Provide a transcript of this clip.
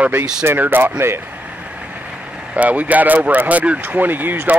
RVcenter.net. We've got over 120 used